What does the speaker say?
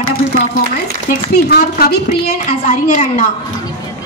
Wonderful performance. Next we have Kavi Priyan as Aringar Anna.